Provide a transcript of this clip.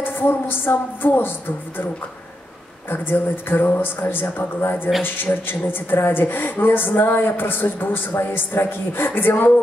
Форму сам воздух вдруг, как делает перо, скользя по глади расчерченной тетради, не зная про судьбу своей строки, где